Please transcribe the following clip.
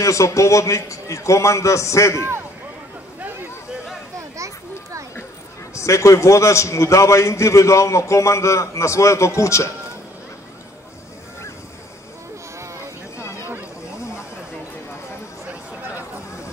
Со поводник и команда седи. Секој водач му дава индивидуално команда на своето куче.